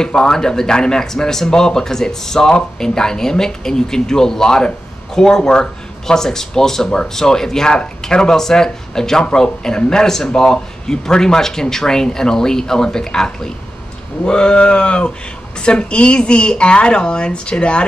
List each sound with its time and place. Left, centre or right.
0.0 s speech: centre